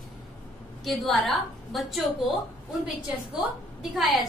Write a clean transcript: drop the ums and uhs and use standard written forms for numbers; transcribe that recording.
के द्वारा बच्चों को उन पिक्चर्स को दिखाया।